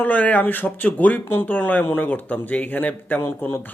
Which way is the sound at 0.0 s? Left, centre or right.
Left.